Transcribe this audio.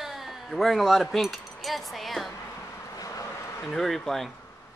You're wearing a lot of pink. Yes, I am. And who are you playing?